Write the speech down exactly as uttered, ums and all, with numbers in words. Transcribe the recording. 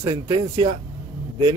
Sentencia de